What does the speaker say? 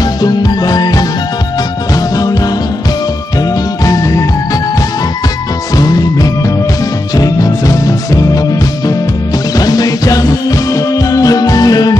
Tung bay và bao la cây im ỉm soi mình trên dòng sông. Làn mây trắng lưng lưng.